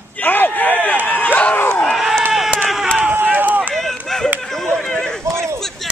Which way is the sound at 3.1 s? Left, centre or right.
Right.